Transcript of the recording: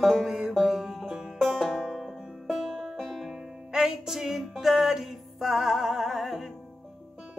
Weary. 1835.